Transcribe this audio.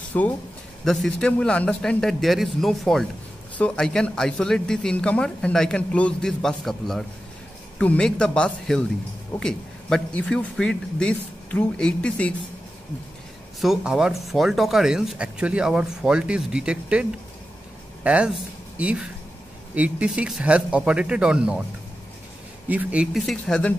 So the system will understand that there is no fault. So I can isolate this incomer and I can close this bus coupler to make the bus healthy. Okay, but if you feed this through 86, so our fault occurrence, actually our fault is detected as if 86 has operated or not. If 86 hasn't